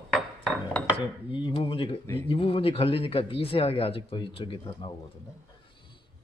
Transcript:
네, 지금 이 부분이 걸리니까 미세하게 아직도 이쪽이 더 나오거든요.